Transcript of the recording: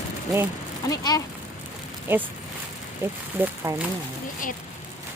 Nih. Ini S. S. S เด็กไปไหมเนี่ย Ini S.